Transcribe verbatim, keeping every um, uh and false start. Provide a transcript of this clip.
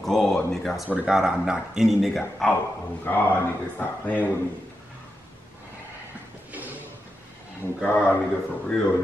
God, nigga, I swear to God, I knock any nigga out. Oh God, nigga, stop playing with me. Oh God, nigga, for real.